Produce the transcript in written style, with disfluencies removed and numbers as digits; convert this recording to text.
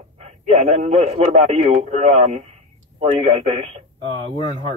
Yeah, and then what about you? Where are you guys based? We're in